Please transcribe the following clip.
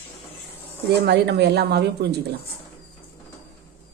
இதே மாதிரி நம்ம எல்லா மாவையும் புழிஞ்சிக்கலாம்.